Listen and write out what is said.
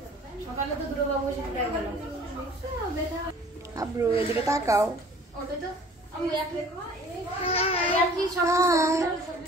সকালে তো দুটো বাবু এসে গেল। আবরু, এদিকে তাকাও। ওটাই তো।